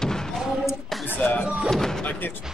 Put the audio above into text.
Who's that? I can't.